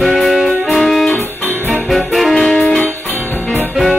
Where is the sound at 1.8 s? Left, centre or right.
Centre.